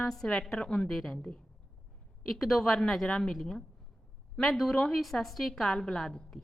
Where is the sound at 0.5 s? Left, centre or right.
Centre.